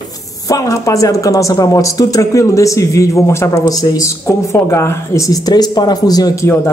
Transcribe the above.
Fala rapaziada do canal Sampaio Motos, tudo tranquilo? Nesse vídeo vou mostrar para vocês como folgar esses três parafusinhos aqui, ó, da